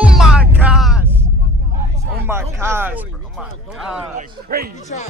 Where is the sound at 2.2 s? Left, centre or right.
Centre.